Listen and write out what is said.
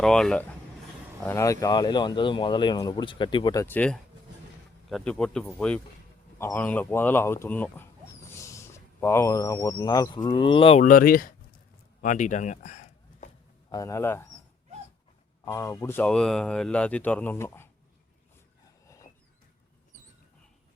பரவாயில்ல. அதனால் காலையில் வந்தது முதல்ல இவனுங்களை பிடிச்சி கட்டி போட்டாச்சு. கட்டி போட்டு இப்போ போய் அவனுங்களை முதல்ல அவுத்துடணும். பாவம், ஒரு நாள் ஃபுல்லாக உள்ளாரியே மாட்டிக்கிட்டாங்க. அதனால் அவனை பிடிச்சி எல்லாத்தையும் திறந்துடணும்.